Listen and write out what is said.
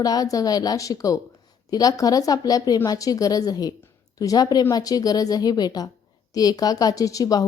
जगायला शिकव. तिला खरंच आपल्या प्रेमाची गरज आहे. तुझ्या प्रेमाची गरज आहे बेटा. ती एका काचेची बाहुली.